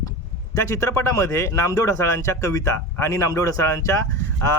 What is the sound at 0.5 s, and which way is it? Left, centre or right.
Speech, left.